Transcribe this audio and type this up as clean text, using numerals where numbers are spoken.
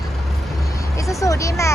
Isuzu D-Max.